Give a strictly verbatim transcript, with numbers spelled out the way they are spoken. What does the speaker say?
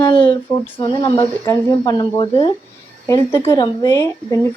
Fruits வந்து நம்ம consume பண்ணும்போது ஹெல்த்துக்கு ரொம்பவே பெனிஃபிட்.